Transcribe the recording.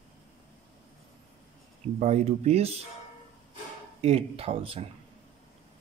by rupees 8,000.